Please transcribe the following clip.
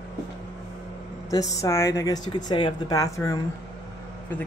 This side, I guess you could say, of the bathroom for the